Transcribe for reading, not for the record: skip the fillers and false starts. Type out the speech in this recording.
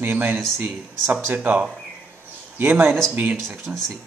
A minus C subset of A minus B intersection C.